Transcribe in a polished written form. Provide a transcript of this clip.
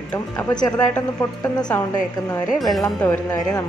കിട്ടും. അപ്പോൾ ചെറുതായിട്ടൊന്ന് പൊട്ടുന്ന സൗണ്ട് കേൾക്കുന്നവരെ, വെള്ളം തോരുന്നവരെ.